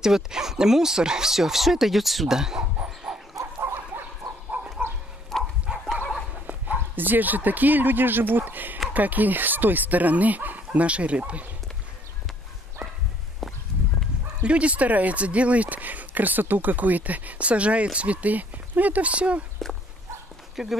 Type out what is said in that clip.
Вот мусор, все это идет сюда. Здесь же такие люди живут, как и с той стороны нашей Рыпы. Люди стараются, делают красоту какую-то, сажают цветы. Но это все, как говорится.